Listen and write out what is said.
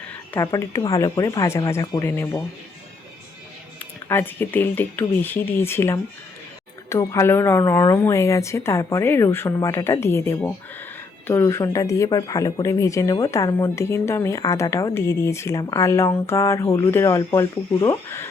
তারপর একটু ভালো করে ভাজা ভাজা করে নেব। আজকে তেলটা একটু বেশি দিয়েছিলাম, তো ভালো নরম হয়ে গেছে। তারপরে রসুন বাটাটা দিয়ে দেব। তো রসুনটা দিয়ে এবার ভালো করে ভেজে নেব। তার মধ্যে কিন্তু আমি আদাটাও দিয়ে দিয়েছিলাম, আর লঙ্কা আর হলুদের অল্প অল্প গুঁড়ো।